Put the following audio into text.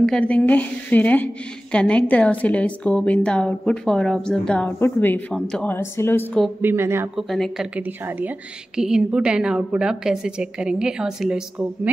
कर देंगे। फिर है connect the oscilloscope in the output for observe the output waveform. तो ऑसिलोस्कोप भी मैंने आपको कनेक्ट करके दिखा दिया कि input and output आप कैसे चेक करेंगे ऑसिलोस्कोप में।